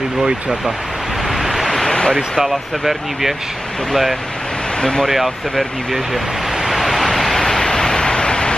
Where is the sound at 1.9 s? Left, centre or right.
Left.